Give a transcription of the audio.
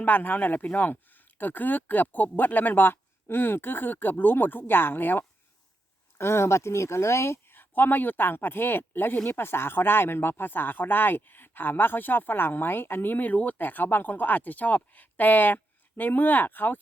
บ้านเฮานั่นแหละพี่น้อง ก็คือเกือบครบเบิดแล้วแม่นบ่ คือเกือบรู้หมดทุกอย่างแล้ว เออบัดทีนี้ก็เลยพอมาอยู่ต่างประเทศ แล้วทีนี้ภาษาเขาได้แม่นบ่ภาษาเขาได้ ถามว่าเขาชอบฝรั่งไหมอันนี้ไม่รู้แต่เขาบางคนก็อาจจะชอบ แต่ในเมื่อเขา